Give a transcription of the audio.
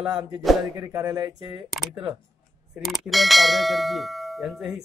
आमचे जिल्हाधिकारी कार्यालयाचे मित्र श्री किरण पारनेरकरजी यांचंही.